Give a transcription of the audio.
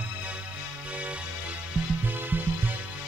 (no speech)